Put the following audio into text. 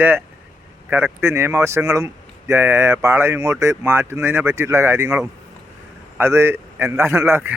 Correct നിയമവശങ്ങളും പാളം ഇങ്ങോട്ട് മാറ്റുന്നതിനെ പറ്റിയിട്ടുള്ള കാര്യങ്ങളും അത് എന്താണെന്നുള്ളതൊക്കെ.